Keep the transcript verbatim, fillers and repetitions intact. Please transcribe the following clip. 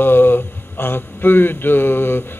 Un peu de...